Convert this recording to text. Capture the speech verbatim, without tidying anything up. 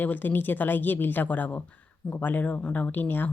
বলতে নিচে তলায় গিয়ে বিলটা করাবো। গোপালেরও মোটামুটি নেওয়া।